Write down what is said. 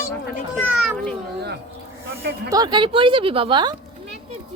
তরকারি পড়ে যাবি বাবা।